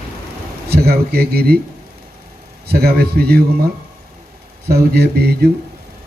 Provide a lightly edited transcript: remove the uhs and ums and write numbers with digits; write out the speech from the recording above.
സഖാവ് കെ ഗിരി, സഖാവ് എസ് വിജയകുമാർ, സഖാവ് ജെ ബിജു.